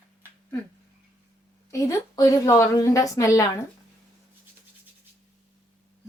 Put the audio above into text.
ഇത് ഒരു ഫ്ലോറലിന്റെ സ്മെല്ലാണ്.